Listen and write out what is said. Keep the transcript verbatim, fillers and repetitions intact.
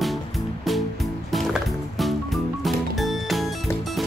(no speech)